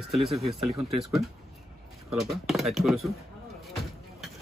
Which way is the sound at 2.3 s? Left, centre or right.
Centre.